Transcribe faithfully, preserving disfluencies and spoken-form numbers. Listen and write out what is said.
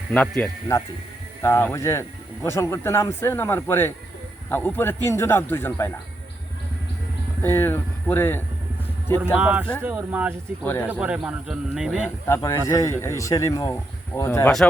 নাতি আর কি। নাতি। তা ওই যে গোসল করতে নামছে, নামার পরে আহ, উপরে তিনজন আর দুইজন পায় না, পরে চিৎকার ওর মা পাচ্ছে। আসছে, ওর মা এসে চিৎকার দিলে পরে আসে। পরে মানুষজন নেমে তারপরে যে এই সেলিম ও ও যায়। বাসা।